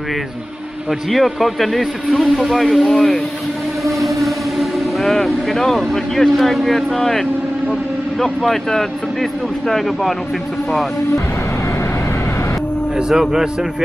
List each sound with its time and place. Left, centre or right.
0.8 s speech: centre
4.2 s speech: centre
12.9 s speech: centre